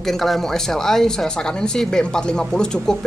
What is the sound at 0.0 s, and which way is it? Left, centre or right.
Speech, centre.